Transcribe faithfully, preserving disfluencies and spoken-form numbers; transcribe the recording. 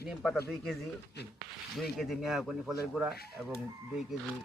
নিম পাতা দুই কেজি, দুই কেজি মেহগনি ফলের গুঁড়া এবং দুই কেজি।